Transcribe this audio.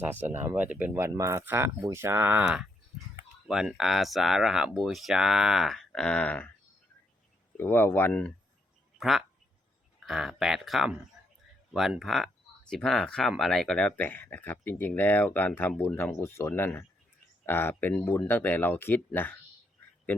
ศาสนาไม่ว่าจะเป็นวันมาฆบูชา วันอาสาฬหบูชา หรือว่าวันพระ8 ค่ำ วันพระ15 ค่ำอะไรก็แล้วแต่นะครับ จริงๆแล้วการทำบุญทำกุศลนั่น เป็นบุญตั้งแต่เราคิดนะ เป็น